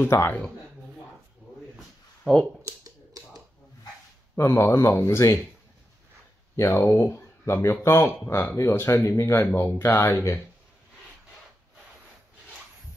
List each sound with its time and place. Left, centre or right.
0.0 s speech: left
1.8 s a sound: centre
2.6 s a sound: right
4.4 s speech: left
6.5 s speech: left
6.8 s speech: left